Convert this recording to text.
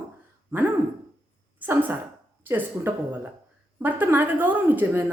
మనం సంసారం చేసుకుంటూ పోవాల. భర్త మనకు గౌరవం ఇచ్చే.